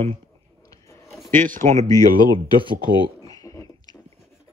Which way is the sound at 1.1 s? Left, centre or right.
Centre.